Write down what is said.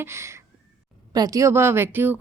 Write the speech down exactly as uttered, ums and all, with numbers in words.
ಪ್ರತಿಯೊಬ್ಬ ವ್ಯಕ್ತಿಯು.